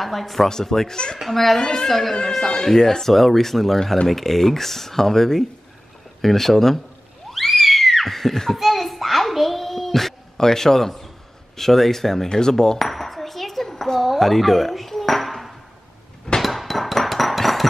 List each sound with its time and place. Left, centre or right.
0.0 s speech: centre
0.5 s speech: centre
1.3 s speech: centre
1.6 s speech: centre
1.9 s speech: centre
7.2 s a sound: centre
8.5 s child singing: centre
10.3 s speech: centre
12.7 s dishes: centre
16.3 s hammer: centre